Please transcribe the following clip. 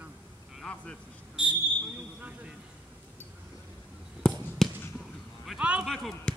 Nachsetzen. Weiter, zum Ball gucken.